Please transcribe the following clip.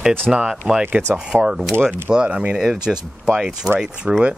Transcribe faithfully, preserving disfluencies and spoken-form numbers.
It's not like it's a hard wood, but I mean, it just bites right through it.